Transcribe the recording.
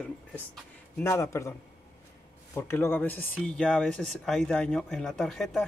Es nada, perdón. Porque luego a veces sí, ya a veces hay daño en la tarjeta.